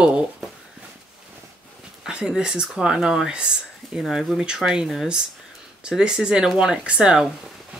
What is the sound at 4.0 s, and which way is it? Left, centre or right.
Speech, centre.